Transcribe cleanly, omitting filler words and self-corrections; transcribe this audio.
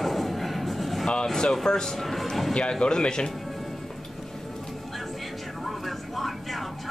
So first, you gotta go to the mission. This engine room is locked down.